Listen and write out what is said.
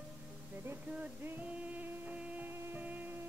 that it could be.